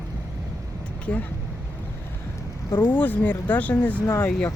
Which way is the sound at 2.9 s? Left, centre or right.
Left.